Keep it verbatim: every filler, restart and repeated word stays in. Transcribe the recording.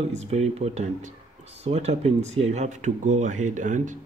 Is very important. So what happens here, you have to go ahead and